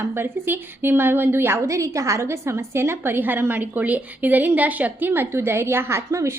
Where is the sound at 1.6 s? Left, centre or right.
Right.